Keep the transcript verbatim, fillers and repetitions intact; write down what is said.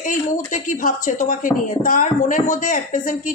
এই মুহূর্তে কি ভাবছে তোমাকে নিয়ে, তার মনের মধ্যে অ্যাট প্রেজেন্ট কি।